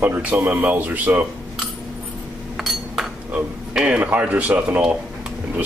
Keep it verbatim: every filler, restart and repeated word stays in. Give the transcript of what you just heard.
hundred some milliliters or so of anhydrous ethanol, and just